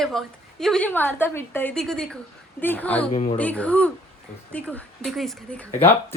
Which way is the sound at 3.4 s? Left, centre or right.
Centre.